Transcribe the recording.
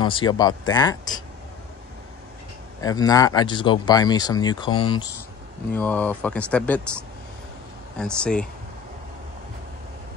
I'll see about that. If not, I just go buy me some new cones, new fucking step bits, and see.